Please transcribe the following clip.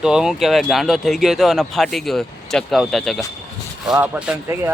તો શું કહેવાય, ગાંડો થઈ ગયો હતો અને ફાટી ગયો ચક્કાવતા ચગા. હવે આ પતંગ થઈ ગયા.